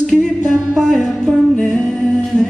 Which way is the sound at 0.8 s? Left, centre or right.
Centre.